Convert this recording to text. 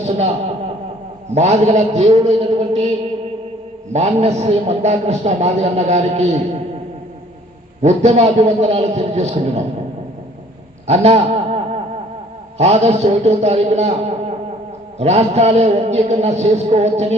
మాదిగల దేవుడైనటువంటి మాన్యశ్రీ మందకృష్ణ మాదిగన్న గారికి ఉద్యమాభివందనాలు తెలియజేసుకుంటున్నాం. అన్న, ఆగస్టు 1వ తారీఖున రాష్ట్రాలే వర్గీకరణ చేసుకోవచ్చని.